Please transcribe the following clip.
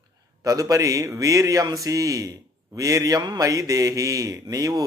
తదుపరి వీర్యంసి, వీర్యం మయి దేహి, నీవు.